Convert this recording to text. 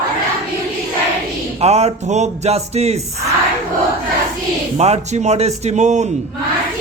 Earth, hope, justice. Mercy, modesty, moon.